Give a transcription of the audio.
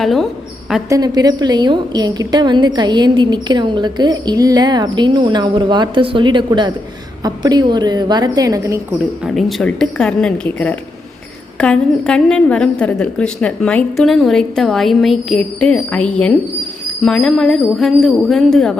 அத்தனை பிறப்புலையும் என்கிட்ட வந்து கையேந்தி நிற்கிறவங்களுக்கு இல்லை அப்படின்னு நான் ஒரு வார்த்தை சொல்லிடக்கூடாது, அப்படி ஒரு வரத்தை எனக்கு நீ கொடு அப்படின்னு சொல்லிட்டு கர்ணன் கேட்குறார். கண்ணன் வரம் தருதல். கிருஷ்ணர் மைத்துனன் உரைத்த வாய்மை கேட்டு ஐயன் மணமலர் உகந்து உகந்து.